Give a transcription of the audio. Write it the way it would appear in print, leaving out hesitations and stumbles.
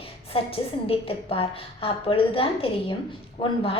சற்று சிந்தித்துப்பார். அப்பொழுதுதான் தெரியும் உன்.